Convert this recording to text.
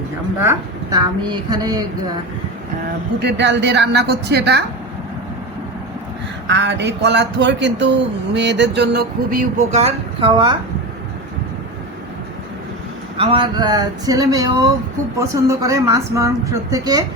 আমরা। তা আমি এখানে বুটের ডাল দিয়ে রান্না করছি এটা। আর এই কলার থোর কিন্তু মেয়েদের জন্য খুবই উপকার খাওয়া। আমার ছেলে মেয়েও খুব পছন্দ করে মাছ মাংস থেকে।